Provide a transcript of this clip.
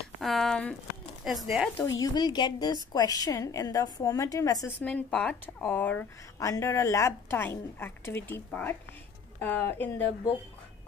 Is there. So you will get this question in the formative assessment part or under a lab time activity part in the book.